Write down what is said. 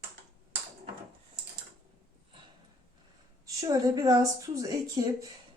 Şöyle biraz tuz ekip.